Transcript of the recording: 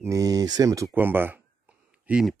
Niseme tu kwamba hii ni